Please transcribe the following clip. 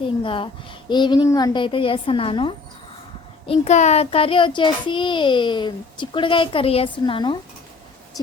ఇంకా ఈవినింగ్ వంట అయితే చేస్తున్నాను. ఇంకా కర్రీ వచ్చేసి చిక్కుడుకాయ కర్రీ చేస్తున్నాను.